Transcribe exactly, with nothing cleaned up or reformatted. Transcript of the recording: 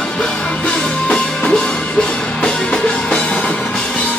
(no speech)